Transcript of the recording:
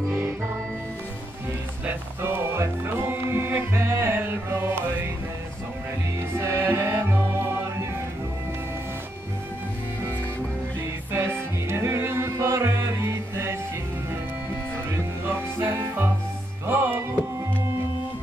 Lyslett og et unge kveldblå øyne som ble lysere når hun lo. Dype smilehull på rødhvite kinner, så rundvoksen, fast og god.